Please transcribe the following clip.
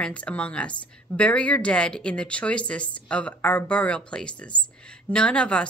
Among us. Bury your dead in the choicest of our burial places. None of us.